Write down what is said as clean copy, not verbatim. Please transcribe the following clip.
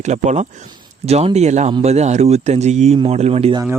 போகலாம். ஜாண்டியரில் 5065E model வண்டி தாங்க.